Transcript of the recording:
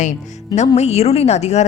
நம்மை இருளின் அதிகார.